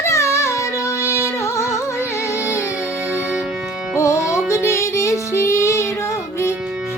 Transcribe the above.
রয়ে রয়ে অগ্নি ঋষি রবি।